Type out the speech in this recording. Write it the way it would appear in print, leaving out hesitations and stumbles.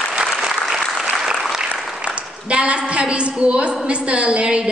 Dallas County Schools, Mr. Larry.